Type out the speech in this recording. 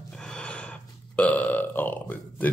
Ja, det